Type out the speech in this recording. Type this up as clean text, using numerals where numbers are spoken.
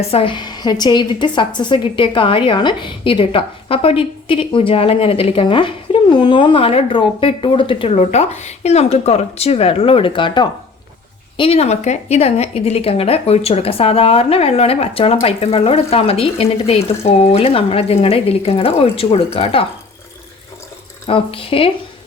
ചെയ്തിട്ട് സക്സസ് കിട്ടിയ കാര്യമാണ് ഇത് കേട്ടോ. അപ്പോൾ ഒരു ഇത്തിരി ഉജാല ഞാൻ ഇതിലേക്ക് അങ്ങ് ഒരു 3-4 ഡ്രോപ്പ് ഇട്ട് കൊടുത്തിട്ടുള്ളൂ കേട്ടോ. ഇനി നമുക്ക് കുറച്ച് വെള്ളം എടുക്കാം കേട്ടോ. ഇനി നമുക്ക് ഇതങ്ങ് ഇതിലേക്ക് അങ്ങോട്ട് ഒഴിച്ചു കൊടുക്കാം. സാധാരണ വെള്ളമാണെങ്കിൽ പച്ചവെള്ളം പൈപ്പൻ വെള്ളം എടുത്താൽ മതി. എന്നിട്ട് ഇത് ഇതുപോലെ നമ്മളിതിങ്ങടെ ഇതിലേക്ക് അങ്ങോട്ട് ഒഴിച്ചു കൊടുക്കുക കേട്ടോ. ഓക്കെ.